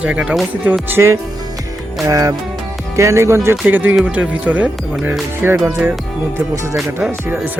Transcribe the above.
জায়গাটা অবস্থিত হচ্ছে কেরানীগঞ্জের থেকে 2 কিলোমিটার ভিতরে, মানে সিরাজগঞ্জের মধ্যে পড়ছে জায়গাটা।